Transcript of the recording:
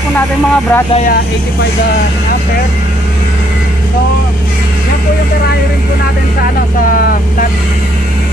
Po natin mga brad ay 85 ampere. So, yan po yung tirayo rin po natin sa ano, sa flat.